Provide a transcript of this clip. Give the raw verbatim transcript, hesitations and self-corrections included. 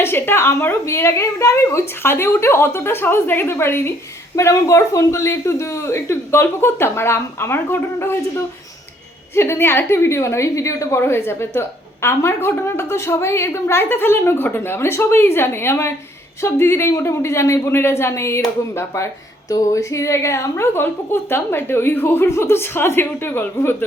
সেটা আমারও বিয়ের আগে, মানে আমি ওই ছাদে উঠে অতটা সাহস দেখাতে পারিনি, বাট আমার বর ফোন করলে একটু একটু গল্প করতাম। আর আমার ঘটনাটা হয়েছে তো সেটা নিয়ে আরেকটা ভিডিও বানাবো, এই ভিডিওটা বড় হয়ে যাবে। তো আমার ঘটনাটা তো সবাই একদম রায়তা ফেলানো ঘটনা, মানে সবাই জানে, আমার সব দিদিরাই মোটামুটি জানে, বোনেরা জানে, এরকম ব্যাপার। তো সেই জায়গায় আমরাও গল্প করতাম, বাট ওই ওর মতো ছাদে উঠে গল্প করতাম।